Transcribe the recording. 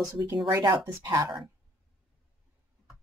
So we can write out this pattern.